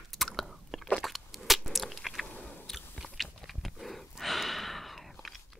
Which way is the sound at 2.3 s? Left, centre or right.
Left.